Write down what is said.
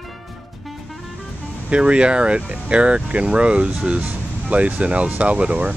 Here we are at Eric and Rose's place in El Salvador.